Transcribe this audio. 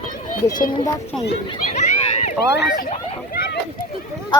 Geçelim derken. Aa.